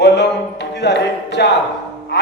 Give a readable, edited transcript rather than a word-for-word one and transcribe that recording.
बलम किती झाले? 4.